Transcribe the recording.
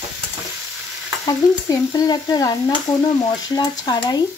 একদম সিম্পল একটা রান্না, কোনো মশলা ছাড়াই।